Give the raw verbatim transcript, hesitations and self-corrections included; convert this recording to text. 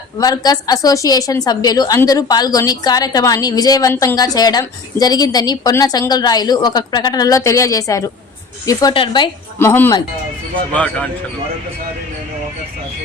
Workers association సభ్యులు అందరూ పాల్గొని కార్యక్రమాన్ని విజయవంతంగా చేయడం జరిగిందని పొన్న చంగల్రాయులు ఒక ప్రకటనలో తెలియజేశారు. Reporter by Mohammed. శుభాకాంక్షలు. మరొకసారి నేను.